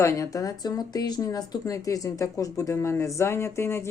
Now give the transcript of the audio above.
Зайнята на цьому тижні. Наступний тиждень також буде в мене зайнятий, надію.